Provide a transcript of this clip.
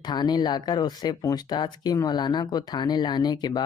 थाने लाकर उससे पूछताछ की। मौलाना को थाने लाने के बाद।